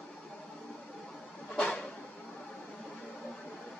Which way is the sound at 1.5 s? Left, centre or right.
Centre.